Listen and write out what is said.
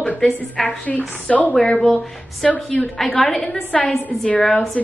But this is actually so wearable, so cute. I got it in the size 0, so